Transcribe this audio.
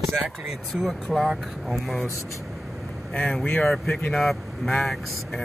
Exactly 2 o'clock almost, and we are picking up Max and